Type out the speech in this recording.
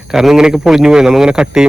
കാരണം ഇങ്ങനെയൊക്കെ പൊളിഞ്ഞു പോയി. നമ്മളിങ്ങനെ കട്ട്.